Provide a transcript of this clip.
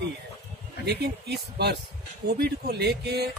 है, लेकिन इस वर्ष कोविड को लेके।